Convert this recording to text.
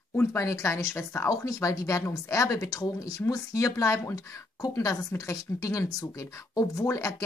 Und meine kleine Schwester auch nicht, weil die werden ums Erbe betrogen. Ich muss hier bleiben und gucken, dass es mit rechten Dingen zugeht. Obwohl er